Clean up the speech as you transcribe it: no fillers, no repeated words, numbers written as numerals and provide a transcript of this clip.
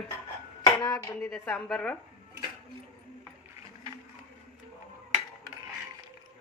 ಚೆನ್ನಾಗಿ ಬಂದಿದೆ ಸಾಂಬಾರು.